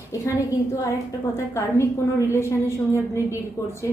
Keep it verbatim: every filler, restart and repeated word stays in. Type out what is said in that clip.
এখানে কিন্তু আর একটা কথা, কার্মিক কোনো রিলেশনের সঙ্গে আপনি ডিল করছেন।